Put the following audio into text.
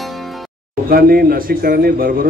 लोकांनी, नाशिककरांनी भरभरून.